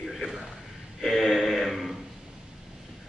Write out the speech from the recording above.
Yo sepa.